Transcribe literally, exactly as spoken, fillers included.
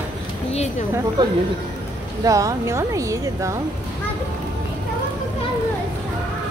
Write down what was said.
Едем. Кто-то едет. Да, Милана едет, да.